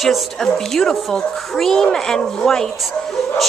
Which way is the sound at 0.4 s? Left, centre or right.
Centre.